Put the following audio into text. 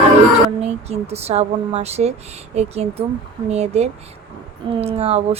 আর এই জন্যেই কিন্তু শ্রাবণ মাসে কিন্তু মেয়েদের অবশ্যই।